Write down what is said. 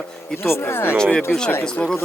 і топливо. Якщо є більше кислороду,